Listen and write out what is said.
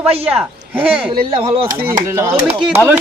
ভাইয়া? হ্যাঁ। আলহামদুলিল্লাহ ভালো আছি। তুমি কি?